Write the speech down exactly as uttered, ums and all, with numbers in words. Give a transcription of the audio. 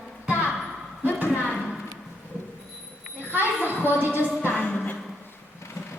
Так, ви праві. Нехай заходить останній.